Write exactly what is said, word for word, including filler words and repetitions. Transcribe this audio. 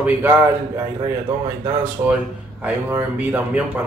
Tropical, hay reggaetón, hay dancehall, hay un R and B también para